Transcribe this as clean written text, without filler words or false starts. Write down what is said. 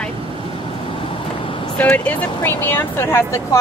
So it is a premium, so it has the